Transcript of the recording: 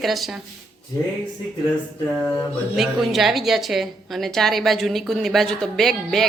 કૃષ્ણ. જય શ્રી કૃષ્ણ. નિકુંજ આવી ગયા છે અને ચારે બાજુ નિકુંજની બાજુ તો બેગ બેગ.